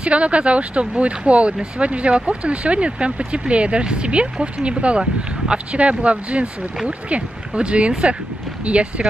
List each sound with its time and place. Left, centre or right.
0.0 s speech: right